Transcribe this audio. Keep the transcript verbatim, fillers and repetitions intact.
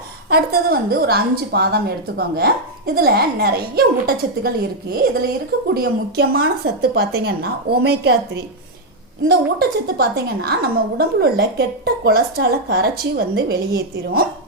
அடுத்தது வந்து ஒரு அஞ்சு பாதாம் எடுத்துக்கோங்க. இதில் நிறைய ஊட்டச்சத்துக்கள் இருக்குது. இதில் இருக்கக்கூடிய முக்கியமான சத்து பார்த்திங்கன்னா ஒமேகா த்ரீ. இந்த ஊட்டச்சத்து பார்த்திங்கன்னா நம்ம உடம்புல உள்ள கெட்ட கொலஸ்ட்ராலை கரைச்சி வந்து வெளியேற்றிரும்.